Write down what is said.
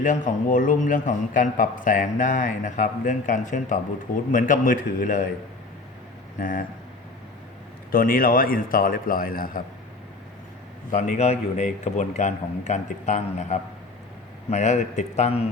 เรื่องของ volume เรื่องของการปรับแสงได้นะครับ เรื่องการเชื่อมต่อบลูทูธเหมือนกับมือถือเลย นะฮะ ตัวนี้เราว่า install เรียบร้อยแล้วครับ ตอนนี้ก็อยู่ในกระบวนการของการติดตั้งนะครับ มันก็จะติดตั้ง